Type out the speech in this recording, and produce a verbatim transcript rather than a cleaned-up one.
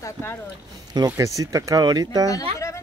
Está caro ahorita. Lo que sí está caro ahorita.